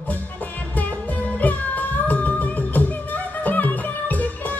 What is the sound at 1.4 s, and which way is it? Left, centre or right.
Music, left.